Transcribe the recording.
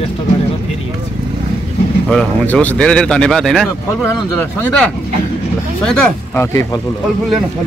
व्यस्त गरेर फेरि हिँड्छु। हुन्छ, होस्, धेरै धेरै धन्यवाद होइन। फलफुल खानुहुन्छ होला सङ्गीता? सङ्गीता केही फलफुल फलफुल लिन।